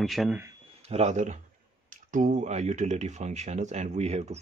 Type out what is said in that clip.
Function, rather two utility functions, and we have to